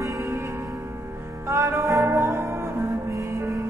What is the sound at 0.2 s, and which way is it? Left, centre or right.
Music, right.